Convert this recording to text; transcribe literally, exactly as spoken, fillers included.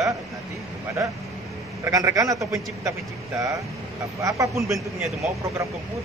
Nanti kepada rekan-rekan atau pencipta-pencipta, apapun bentuknya itu, mau program komputer.